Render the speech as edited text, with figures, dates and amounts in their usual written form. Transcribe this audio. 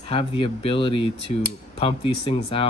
have the ability to pump these things out.